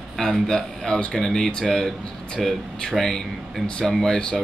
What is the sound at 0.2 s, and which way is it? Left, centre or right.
Speech, centre.